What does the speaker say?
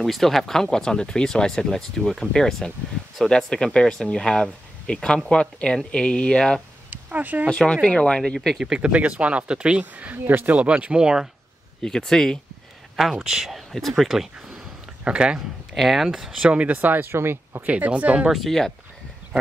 We still have kumquats on the tree, so I said let's do a comparison. So that's the comparison. You have a kumquat and a Australian finger lime that you pick. You pick the biggest one off the tree. Yeah. There's still a bunch more. You could see. Ouch, it's prickly. Okay, and show me the size. Show me. Okay, don't burst it yet.